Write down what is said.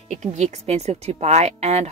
It can be expensive to buy and